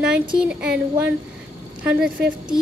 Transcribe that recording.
19 and 150.